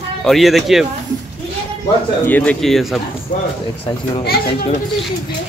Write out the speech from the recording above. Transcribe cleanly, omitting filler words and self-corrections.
और ये देखिए, ये सब एक्सरसाइज करो, एक्सरसाइज करो।